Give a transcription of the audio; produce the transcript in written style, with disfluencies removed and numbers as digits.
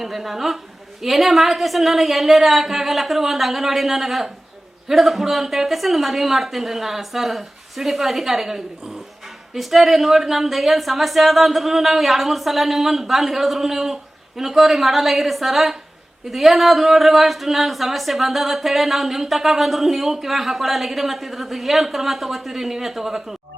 ರೀ ನಾನು ಏನೇ ಮಾಡ್ಕೇಸಿಂದ ನನಗೆ ಎಲ್ಲೇರ ಹಾಕಾಗಲ್ಲಕ್ರ ಒಂದು ಅಂಗನವಾಡಿ ನನಗೆ ಹಿಡಿದು ಕೊಡು ಅಂತ ಹೇಳ್ಕೇಸಿಂದ ಮನವಿ ಮಾಡ್ತೀನಿ ರೀ ನಾ ಸರ್ CDP ಅಧಿಕಾರಿಗಳಿಗೆ ರೀ. ಇಷ್ಟೇ ರೀ. ನೋಡ್ರಿ, ನಮ್ದು ಏನು ಸಮಸ್ಯೆ ಅದ ಅಂದ್ರೂ ನಾವು ಎರಡು ಮೂರು ಸಲ ನಿಮ್ಮನ್ನು ಬಂದು ಹೇಳಿದ್ರು ನೀವು ಇನ್ಕ್ವೈರಿ ಮಾಡಲಾಗಿರಿ ಸರ. ಇದು ಏನಾದ್ರು ನೋಡ್ರಿ, ಅಷ್ಟು ನಂಗೆ ಸಮಸ್ಯೆ ಬಂದದ ಅಂತ ಹೇಳಿ ನಾವು ನಿಮ್ಮ ತಕ ಬಂದ್ರು ನೀವು ಕಿವ್ಯಾಗ ಹಾಕೊಳಲಾಗಿರಿ. ಮತ್ತು ಇದ್ರದ್ದು ಏನು ಕ್ರಮ ತಗೋತೀರಿ, ನೀವೇ ತಗೋಬೇಕು.